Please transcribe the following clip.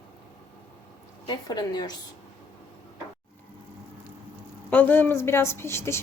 Ve fırınlıyoruz. Balığımız biraz pişti.